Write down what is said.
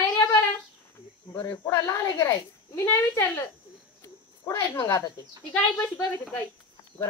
बाहेर या बरं. बरं, कुठं लागले गिराईक? मी नाही विचारलं. कुठं आहेत मग आता ते? ती गाई पशी बघत गाई. बरं.